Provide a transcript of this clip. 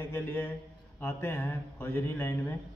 के लिए आते हैं हौजरी लाइन में।